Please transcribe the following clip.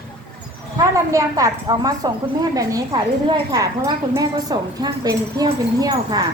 ถ้าลำเลียงตัดออกมาส่งคุณแม่แบบนี้ค่ะเรื่อยๆค่ะ เพราะว่าคุณแม่ก็ส่งช่างเป็นเที่ยวเป็นเที่ยวค่ะ